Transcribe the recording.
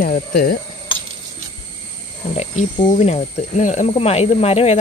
അകത്ത് ഉണ്ട്, ഈ പൂവിനകത്ത് നമുക്ക് ഇത് മരം.